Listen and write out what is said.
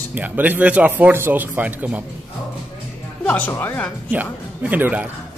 Yeah, but if it's our fourth, it's also fine to come up. No, it's all right, yeah. Yeah, we can do that.